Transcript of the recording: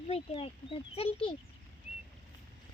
भीती वाटत, चल की.